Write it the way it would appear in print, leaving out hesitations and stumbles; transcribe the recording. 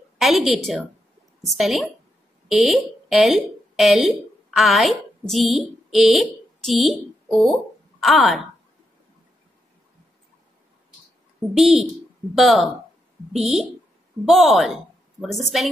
Alligator. Spelling A L L I G A T O R. B, B, B, ball. What is the spelling?